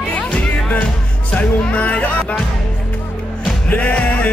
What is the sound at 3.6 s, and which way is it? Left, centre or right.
Music, left.